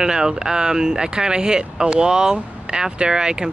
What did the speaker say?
I don't know. I kind of hit a wall after I